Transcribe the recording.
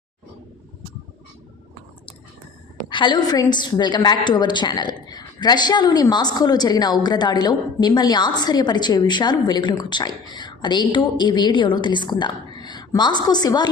Hello friends, welcome back to our channel. రష్యాలోని మాస్కోలో జరిగిన ఉగ్రదాడిలో మిమ్మల్ని ఆశ్చర్యపరిచే విషయాలు వెలుగులోకి వచ్చాయి. అదేంటో ఈ వీడియోలో తెలుసుకుందాం. మాస్కో శివార్ల.